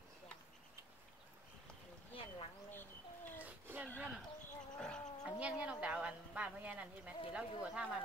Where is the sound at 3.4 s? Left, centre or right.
Right.